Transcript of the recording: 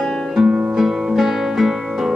(no speech)